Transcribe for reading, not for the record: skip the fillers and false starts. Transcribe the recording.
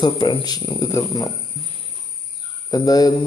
Pension വിതരണം. എന്തായാലും.